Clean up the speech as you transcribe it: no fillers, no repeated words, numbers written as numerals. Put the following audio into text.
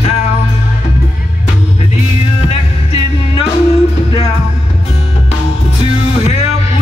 Out and elected, no doubt, to help.